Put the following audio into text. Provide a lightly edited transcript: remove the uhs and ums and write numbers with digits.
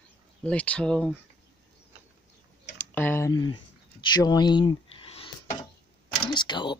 Little join. Let's go up.